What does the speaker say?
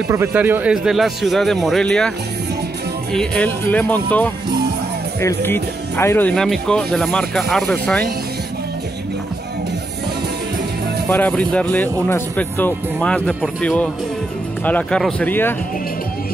El propietario es de la ciudad de Morelia y él le montó el kit aerodinámico de la marca R-Design para brindarle un aspecto más deportivo a la carrocería.